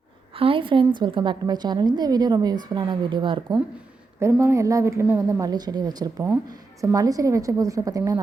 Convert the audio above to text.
Hi friends, welcome back to my channel. இந்த video ரொம்ப யூஸ்ஃபுல்லான வீடியோவாக இருக்கும். பெரும்பாலும் எல்லா வீட்லையுமே வந்து மல்லி செடி வச்சுருப்போம். ஸோ மல்லி செடி வச்ச புதுசில் பார்த்திங்கன்னா